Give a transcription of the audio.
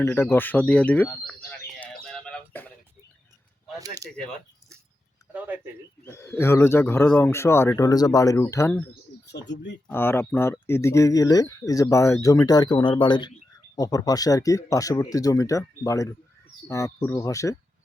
এটা গসা দিয়ে দিবে। এ হলো যা ঘরের অংশ, আর এটা হলো যে বাড়ির উঠান। আর আপনার এদিকে গেলে এই যে জমিটা আর কি, ওনার বাড়ির অপর পাশে আর কি, পার্শ্ববর্তী জমিটা বাড়ির পূর্ব পাশে।